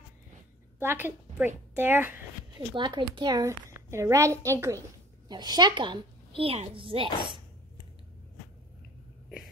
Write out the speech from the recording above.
Black right there, and black right there, and a red and green. Now Shechem, he has this.